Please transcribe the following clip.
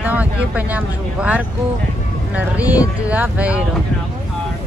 Então aqui apanhamos o barco na Ria de Aveiro.